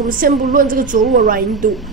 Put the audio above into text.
我们先不论这个着陆的软硬度。